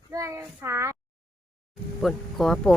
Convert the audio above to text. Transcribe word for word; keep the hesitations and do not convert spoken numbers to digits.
ด้วยนะคะ ปุ่นขอป.